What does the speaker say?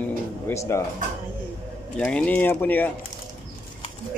Risda. Yang ini apa ni, Kak?